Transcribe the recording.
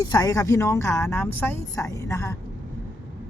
ใสค่ะพี่น้องค่ะน้ำใสใสนะคะ